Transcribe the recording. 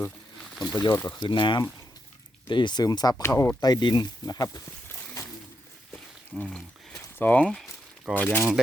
ผลประโยชน์ก็คือน้ำ ตี้ซึมซับเข้าใต้ดินนะครับ สอง ก็ยังได้